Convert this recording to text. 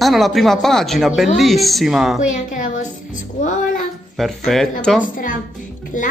Hanno la prima pagina, bellissima. Poi anche la vostra scuola. Perfetto. La vostra classe.